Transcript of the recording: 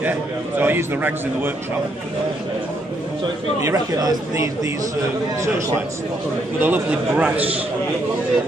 Yeah. So I use the rags in the workshop. You recognise these searchlights with a lovely brass.